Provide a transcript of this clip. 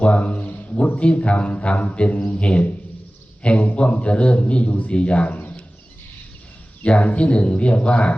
ความวุฒิธรรม ธรรมเป็นเหตุแห่งความเจริญมีอยู่สี่อย่าง อย่างที่หนึ่งเรียกว่า